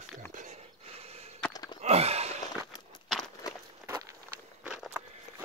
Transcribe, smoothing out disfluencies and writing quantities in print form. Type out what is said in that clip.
Następny.